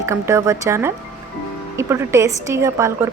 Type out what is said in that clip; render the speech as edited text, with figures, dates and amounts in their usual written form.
Welcome to our channel. ఇప్పుడు టేస్టీగా పాలకూర.